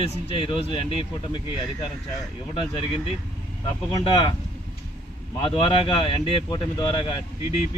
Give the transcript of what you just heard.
ఉద్దేశించే ఈరోజు ఎన్డీఏ కూటమికి అధికారం ఇవ్వడం జరిగింది. తప్పకుండా మా ద్వారాగా, ఎన్డీఏ కూటమి ద్వారాగా టీడీపీ.